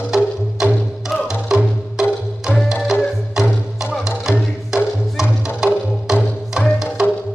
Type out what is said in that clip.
2, 3, 4, 5, 6.